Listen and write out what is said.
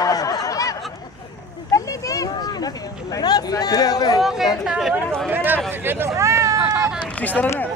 Dali din. Sige, okay. Okay, Sis, tara na.